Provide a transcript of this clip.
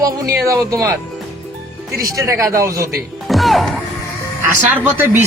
বাবু, নিয়ে যাবো তোমার, 30টা টাকা দাও যদি। আসার পথে।